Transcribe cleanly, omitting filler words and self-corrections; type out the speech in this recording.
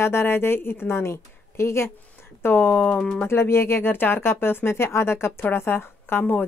ज़्यादा रह जाए इतना नहीं, ठीक है। तो मतलब ये कि अगर 4 कप है उसमें से आधा कप थोड़ा सा कम हो।